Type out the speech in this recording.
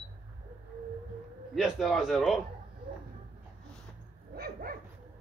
Este la 0.